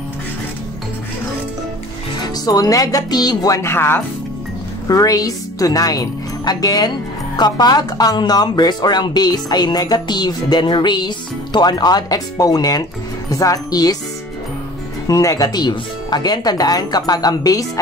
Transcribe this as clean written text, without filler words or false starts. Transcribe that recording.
So, negative 1/2 raised to 9. Again, kapag ang numbers or ang base ay negative, then raised to an odd exponent, that is negative. Again, tandaan, kapag ang base